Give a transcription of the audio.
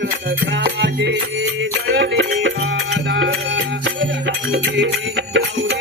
त्याचे जळले राधा. जाऊ दे रे, जाऊ दे.